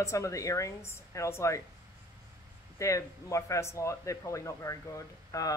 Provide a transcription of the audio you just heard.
Some of the earrings, and I was like, they're my first lot, they're probably not very good.